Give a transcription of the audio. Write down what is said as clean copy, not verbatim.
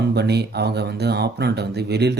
பண்ணி அவங்க வந்து ஆப்போனண்ட்டை வந்து வெளியில்.